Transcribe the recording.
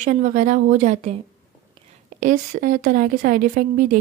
वगैरह हो जाते हैं। इस तरह के साइड इफ़ेक्ट भी।